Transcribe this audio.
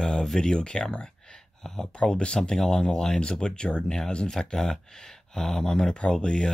video camera. Probably something along the lines of what Jordan has. In fact, I'm going to probably